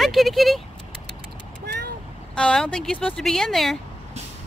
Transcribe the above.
Hi, kitty kitty. Oh, I don't think you're supposed to be in there.